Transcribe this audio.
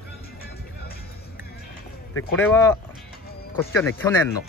で、これは、こっちはね、去年の。